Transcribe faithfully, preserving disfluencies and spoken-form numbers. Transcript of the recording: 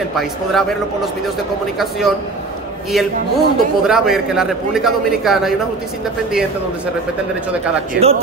El país podrá verlo por los medios de comunicación y el mundo podrá ver que en la República Dominicana hay una justicia independiente donde se respeta el derecho de cada quien.